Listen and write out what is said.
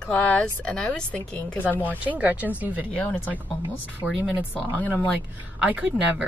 Class, and I was thinking, because I'm watching Gretchen's new video and it's like almost 40 minutes long, and I'm like, I could never.